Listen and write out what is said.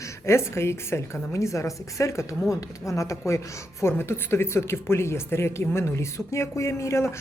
S і XL. На мені зараз XL, тому вона такої форми. Тут 100% полієстер, як і в минулій сукні, яку я міряла.